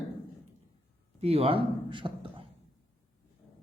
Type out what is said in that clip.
P1 সত্য।